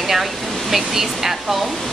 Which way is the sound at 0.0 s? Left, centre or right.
Centre.